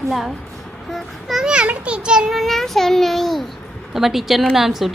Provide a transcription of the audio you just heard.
લાવે. મમ્મી, આપણા ટીચરનું નામ શું નહીં? તમારા ટીચરનું નામ શું?